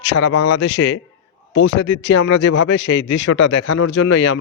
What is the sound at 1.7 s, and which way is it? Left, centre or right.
Speech, left.